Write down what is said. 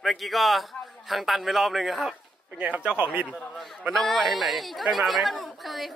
เมื่อกี้ก็ทางตันไปรอบนึงครับ เป็นไงครับเจ้าของดิน มันต้องไปทางไหนเคยมาไหม เคย